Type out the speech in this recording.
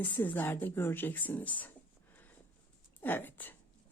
Sizler de göreceksiniz. Evet.